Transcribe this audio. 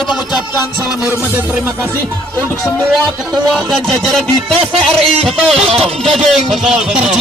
Mengucapkan salam hormat dan terima kasih untuk semua ketua dan jajaran di TVRI. Betul. Pucung Gading. Betul.